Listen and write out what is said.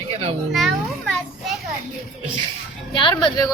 ನಾವು ಮದ್ವೆಗೆ ಹೋಗಿದ್ವಿ. ಯಾರ ಮದ್ವೆಗೆ?